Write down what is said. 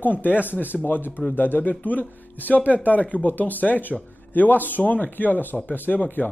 Acontece nesse modo de prioridade de abertura. E se eu apertar aqui o botão 7, ó, eu aciono aqui, olha só, percebam aqui, ó.